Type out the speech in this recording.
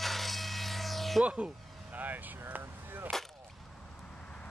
Whoa! Nice, Sherm. Beautiful.